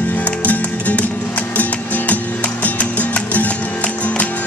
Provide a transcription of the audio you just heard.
(no speech)